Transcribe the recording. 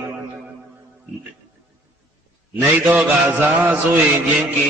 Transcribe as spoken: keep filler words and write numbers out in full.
နေသောကသာစိုးရင်ခြင်းကင်။